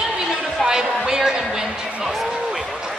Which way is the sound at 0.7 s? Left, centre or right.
Centre.